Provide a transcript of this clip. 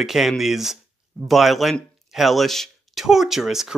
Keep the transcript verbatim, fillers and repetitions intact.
Became these violent, hellish, torturous